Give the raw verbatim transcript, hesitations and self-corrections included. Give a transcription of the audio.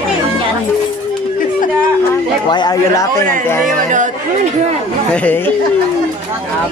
Why are you laughing, Auntie Annie? Hey.